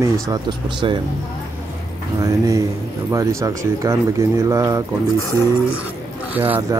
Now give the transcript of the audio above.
100%. Nah, ini coba disaksikan, beginilah kondisi keadaan.